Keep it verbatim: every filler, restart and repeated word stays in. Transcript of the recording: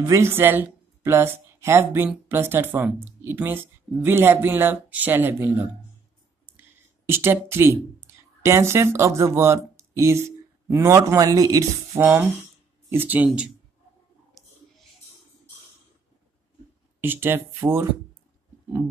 Will, shall plus have been plus third form. It means will have been loved, shall have been loved. Step three. Tenses of the verb is not only its form is changed. Step four.